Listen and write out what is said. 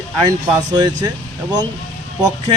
আইন পাস হয়েছে এবং পক্ষে।